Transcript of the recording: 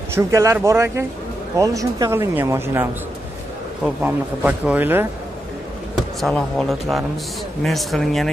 Shumkalar bor aka. Polni shumka qilingan mashinamiz. Xo'p, mana bunaqa боковой lar, salon holatlarimiz mers qilingan.